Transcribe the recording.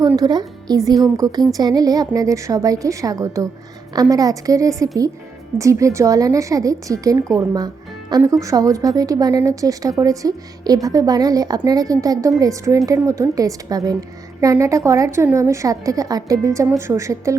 বন্ধুরা, easy home cooking চ্যানেলে আপনাদের সবাইকে স্বাগত। আমার আজকের রেসিপি জিভে জল আনা স্বাদে চিকেন কোরমা। আমি খুব সহজভাবে এটি বানানোর চেষ্টা করেছি। এভাবে বানালে আপনারা কিন্তু একদম রেস্টুরেন্টের মতন টেস্ট পাবেন। রান্নাটা করার জন্য আমি 7 থেকে 8 টেবিল চামচ সর্ষের তেল।